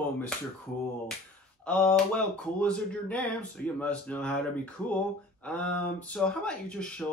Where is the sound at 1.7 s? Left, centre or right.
Centre.